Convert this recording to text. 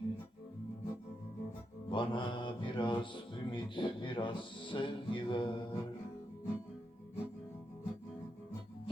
Bana biraz ümit, biraz sevgi ver.